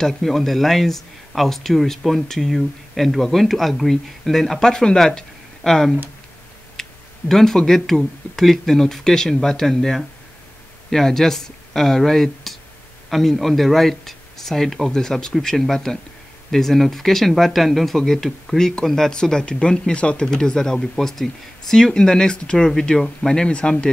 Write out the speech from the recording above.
Contact me on the lines. I'll still respond to you, and we're going to agree. And then apart from that, don't forget to click the notification button there. Yeah, just on the right side of the subscription button, there's a notification button. Don't forget to click on that so that you don't miss out the videos that I'll be posting. See you in the next tutorial video. My name is Hamte.